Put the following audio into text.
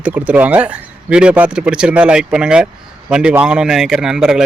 கொடுத்துருவாங்க. வீடியோ பார்த்துட்டு பிடிச்சிருந்தா லைக் பண்ணுங்கள். வண்டி வாங்கணும்னு நினைக்கிற நண்பர்களை.